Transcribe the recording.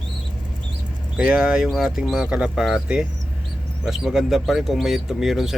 Kaya yung ating mga kalapate, mas maganda pa rin kung may meron sa